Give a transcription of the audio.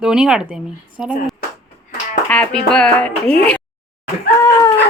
दोन्ही काढते मी. चला, हॅपी बर्थडे.